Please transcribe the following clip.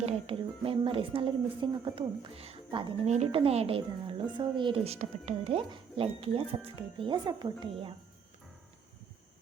ഭയങ്കരമായിട്ടൊരു memories, നല്ലൊരു missing ഒക്കെ തോന്നും. അപ്പോൾ അതിന് വേണ്ടിയിട്ടൊന്ന് ആഡ് ചെയ്തെന്നുള്ളൂ. സോ വീഡിയോ ഇഷ്ടപ്പെട്ടവർ ലൈക്ക് ചെയ്യുക, സബ്സ്ക്രൈബ് ചെയ്യുക, സപ്പോർട്ട് ചെയ്യുക.